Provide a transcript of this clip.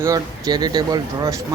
Charitable ટ્રસ્ટમાં.